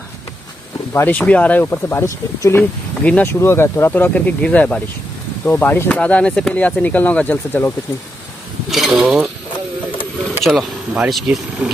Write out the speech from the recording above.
बारिश भी आ रहा है ऊपर से, बारिश एक्चुअली गिरना शुरू हो गया, थोड़ा थोड़ा करके गिर रहा है बारिश। तो बारिश ज़्यादा आने से पहले यहाँ से निकलना होगा जल्द से जल्द, और कुछ नहीं। तो चलो बारिश गिर।